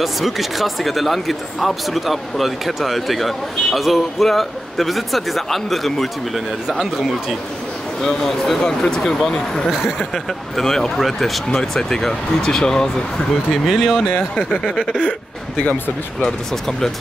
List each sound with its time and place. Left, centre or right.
0.0 s speech: centre
8.0 s speech: centre
9.7 s speech: centre
10.1 s speech: centre
11.5 s speech: centre
13.5 s speech: centre
14.3 s speech: centre
16.2 s speech: centre